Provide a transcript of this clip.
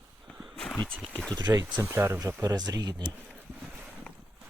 Дивіться, які тут вже екземпляри вже перезрілі.